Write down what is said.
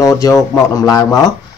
យកមកដំឡើងមក។